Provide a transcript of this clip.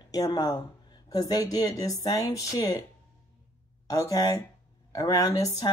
MO. Because they did this same shit, okay, around this time.